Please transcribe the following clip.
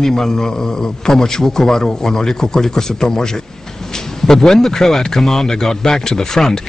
Minimalno pomoć Vukovaru onoliko koliko se to može. But when the Croat commander got back to the front,